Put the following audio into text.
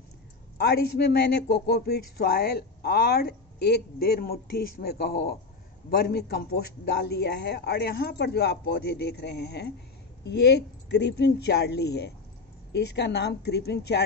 और इसमें मैंने कोकोपीट सॉइल और एक 1.5 मुट्ठी इसमें कहो वर्मी कंपोस्ट डाल दिया है। और यहाँ पर जो आप पौधे देख रहे हैं ये क्रीपिंग चार्ली है, इसका नाम क्रीपिंग चार्ली।